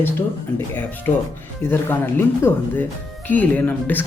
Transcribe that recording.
Store and App Store. இதற்கான link வந்து கீழே நம்.